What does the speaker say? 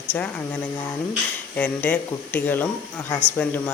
അങ്ങനെ ഞാനും എന്റെ കുട്ടികളും ഹസ്ബൻഡും.